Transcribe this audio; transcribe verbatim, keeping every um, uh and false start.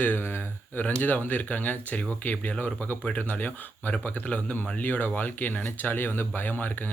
ரஞ்சிதா வந்து இருக்காங்க. சரி ஓகே, இப்படியெல்லாம் ஒரு பக்கம் போயிட்டு இருந்தாலையும் மறு பக்கத்தில் வந்து மல்லியோட வாழ்க்கையை நினச்சாலே வந்து பயமாக இருக்குங்க.